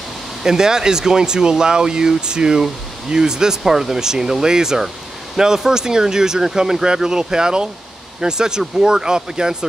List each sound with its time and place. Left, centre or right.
0.4 s speech: right